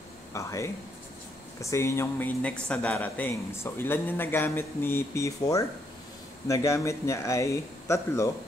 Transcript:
Okay? Kasi yun yung may next na darating. So, ilan yung nagamit ni P4? Nagamit niya ay tatlo.